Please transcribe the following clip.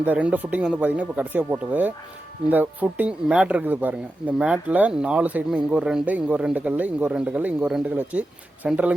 இந்த ரெண்டு ஃபுட்டிங் வந்து பார்த்தீங்கன்னா இப்போ கடைசியாக போட்டது. இந்த ஃபுட்டிங் மேட் இருக்குது பாருங்கள். இந்த மேட்டில் நாலு சைடுமே இங்கே ஒரு ரெண்டு, இங்கே ஒரு ரெண்டு கல், இங்கே ஒரு ரெண்டு கல், இங்கே ஒரு ரெண்டு கல் வச்சு சென்டரில்.